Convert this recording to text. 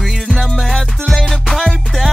And I'ma have to lay the pipe down.